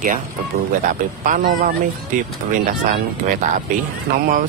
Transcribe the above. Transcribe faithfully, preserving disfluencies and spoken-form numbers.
Ya, berburu kereta api panoramik di perlintasan kereta api nomor.